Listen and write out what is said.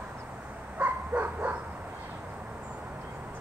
(no speech)